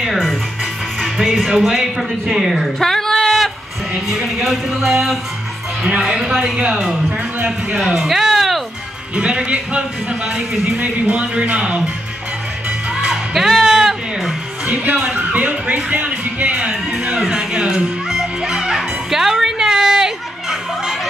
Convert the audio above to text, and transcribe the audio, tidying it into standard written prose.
Chairs. Face away from the chair. Turn left. And you're going to go to the left. And now everybody go. Turn left and go. Go. You better get close to somebody because you may be wandering off. Go. Chair. Keep going. Bill, reach down if you can. Who knows how it goes. Go, Renee.